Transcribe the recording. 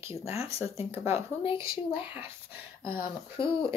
You laugh. So think about who makes you laugh. Who